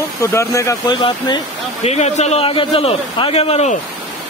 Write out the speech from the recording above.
तो डरने का कोई बात नहीं, ठीक है। चलो आगे चलो, आगे बढ़ो।